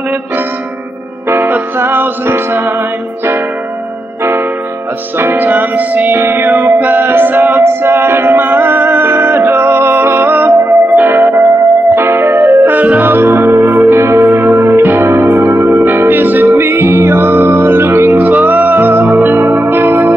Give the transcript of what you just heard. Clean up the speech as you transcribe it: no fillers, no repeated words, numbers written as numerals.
Lips a thousand times. I sometimes see you pass outside my door. Hello, is it me you're looking for?